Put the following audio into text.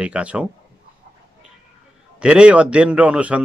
छौँ। धेरै अध्ययन र अनुसन्धान।